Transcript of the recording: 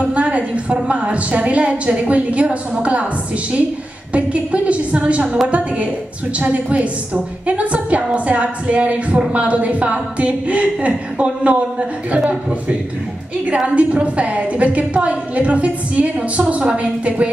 Tornare ad informarci, a rileggere quelli che ora sono classici, perché quelli ci stanno dicendo guardate che succede questo e non sappiamo se Huxley era informato dei fatti o non. Grandi profeti. I grandi profeti, perché poi le profezie non sono solamente quelle.